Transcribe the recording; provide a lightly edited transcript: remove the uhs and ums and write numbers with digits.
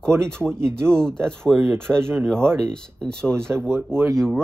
According to what you do, that's where your treasure in your heart is. And so it's like where you